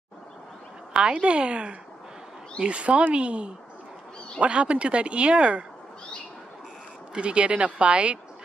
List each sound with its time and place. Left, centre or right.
0.9 s speech: right
7.2 s speech: right